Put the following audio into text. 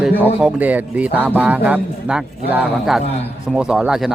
ของคงเดชดีตามบางครับ นักกีฬาสังกัดสโมสรราชนา